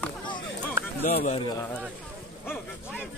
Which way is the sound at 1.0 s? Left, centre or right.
Left.